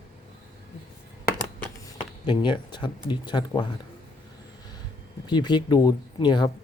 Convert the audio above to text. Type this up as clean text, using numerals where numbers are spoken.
อย่างเงี้ยชัดดีชัดกว่า พี่พลิกดูเนี่ยครับ